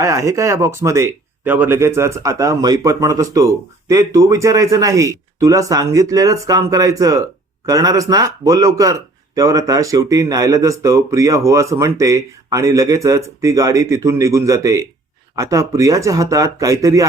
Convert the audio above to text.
आहे का या बॉक्समध्ये? त्यावर लगेचच आता महिपत म्हणत असतो, ते तू विचारायचं नाही, तुला सांगितलेलंच काम करायचं, करणारच ना? बोल लवकर. त्यावर आता शेवटी नाईलाजास्तव प्रिया हो असं म्हणते आणि लगेचच ती गाडी तिथून निघून जाते. आता प्रियाच्या हातात काहीतरी.